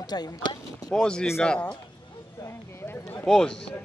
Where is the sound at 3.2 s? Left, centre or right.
Centre.